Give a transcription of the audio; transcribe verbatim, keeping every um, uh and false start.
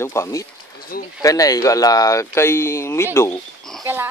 Giống quả mít. Cái này gọi là cây mít đủ.